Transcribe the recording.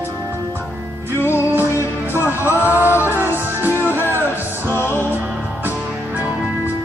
You'll reap the harvest you have sown.